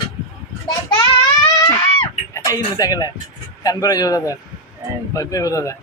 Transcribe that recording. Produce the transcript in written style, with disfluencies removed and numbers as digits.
এই মুতা গেলে কান ভরে যাবো দাদা, ভয় পেবো দাদা।